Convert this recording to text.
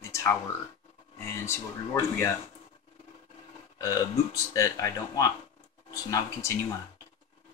The tower and see what rewards we got. Boots that I don't want. So now we continue on.